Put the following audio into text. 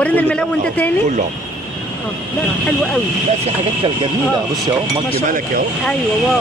ورينا الملون ده تاني. كله. لا حلو قوي. لا في حاجات كانت جميلة. بصي اهو مج ملكي اهو. أيوه.